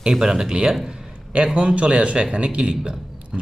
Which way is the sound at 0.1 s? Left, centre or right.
Centre.